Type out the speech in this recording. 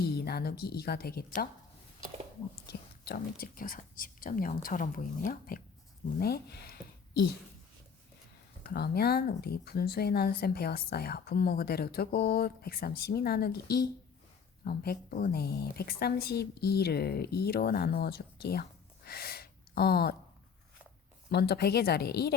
나누기 2가 되겠죠? 이렇게 점이 찍혀서 10.0처럼 보이네요. 100분의 2. 그러면 우리 분수의 나눗셈 배웠어요. 분모 그대로 두고 132 나누기 2. 그럼 100분의 132를 2로 나누어 줄게요. 먼저 100의 자리에 1의